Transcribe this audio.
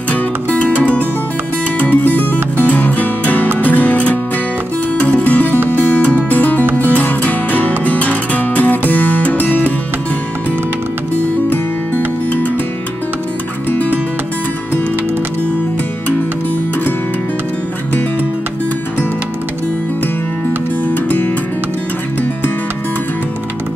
(no speech)